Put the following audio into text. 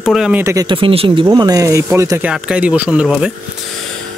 পরে আমি এটাকে একটা ফিনিশিং দিব, মানে এই পলিটাকে আটকাই দিব সুন্দরভাবে।